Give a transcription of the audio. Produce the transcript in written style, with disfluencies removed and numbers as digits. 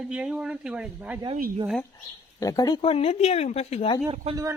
હજી આવ્યો નથી વળી, આજ આવી ગયો હે. એટલે ઘડીક વાર નદી આવી, પછી ગાજર ખોદવાના.